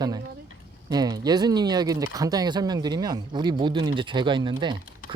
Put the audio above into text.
예, 예수님 이야기 이제 간단하게 설명드리면 우리 모두는 이제 죄가 있는데.